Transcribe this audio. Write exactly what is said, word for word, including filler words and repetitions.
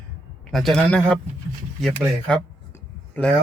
หลังจากนั้นนะครับ เหยียบเบรกครับ แล้ว